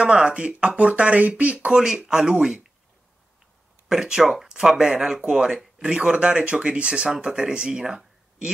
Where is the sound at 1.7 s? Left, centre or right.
Centre.